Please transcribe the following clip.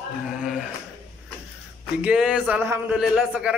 Nah. Oke guys, alhamdulillah sekarang.